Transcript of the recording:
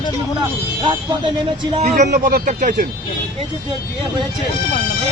আমরা রাজপথে নেমেছিলাম। কি জন্য পদত্যাগ চাইছেন? এই যে হয়েছে।